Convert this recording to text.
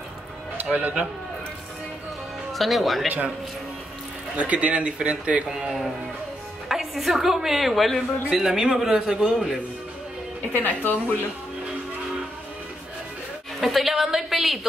A ver el otro. Son iguales. No es que tienen diferente como... Ay, sí, son como iguales en realidad. Sí, es la misma, pero le sacó doble. Este no es todo un bulo. Me estoy lavando el pelito.